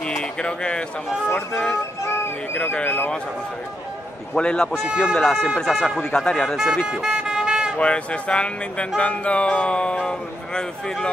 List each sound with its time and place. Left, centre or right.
0.0 s a sound: centre
1.3 s speech: left
4.4 s speech: centre
4.8 s speech: centre
5.2 s speech: centre
6.4 s speech: centre
6.9 s music: centre
7.7 s speech: centre